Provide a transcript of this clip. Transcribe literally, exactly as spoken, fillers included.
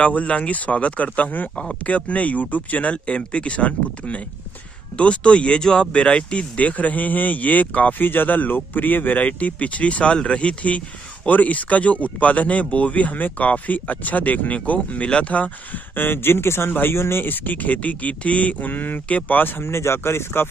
राहुल दांगी स्वागत करता हूं आपके अपने YouTube channel MP किसान पुत्र में। दोस्तों, ये जो आप वैरायटी देख रहे हैं ये काफ़ी ज़्यादा लोकप्रिय वैरायटी पिछली साल रही थी और इसका जो उत्पादन है वो भी हमें काफ़ी अच्छा देखने को मिला था। जिन किसान भाइयों ने इसकी खेती की थी उनके पास हमने जाकर इसका।